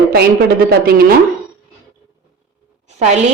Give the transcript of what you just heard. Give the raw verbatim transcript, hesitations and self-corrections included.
பயன்படுது பார்த்தீங்கன்னா சளி.